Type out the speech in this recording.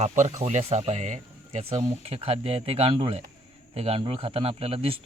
खापर खवल्या साप आहे, त्याचं मुख्य खाद्य आहे ते गांडूळ आहे. ते गांडूळ खाताना आपल्याला दिसतो.